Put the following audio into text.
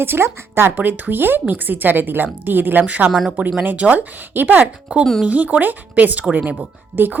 ছিলাম, তারপরে ধুয়ে মিক্সির জারে দিলাম, দিয়ে দিলাম সামান্য পরিমাণে জল। এবার খুব মিহি করে পেস্ট করে নেব। দেখুন।